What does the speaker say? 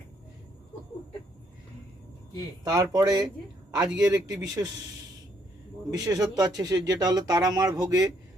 তারপরে আজকের একটি বিশেষত্ব আছে, যেটা হলো তারামার ভোগে।